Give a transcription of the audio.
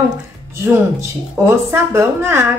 Junte o sabão na água.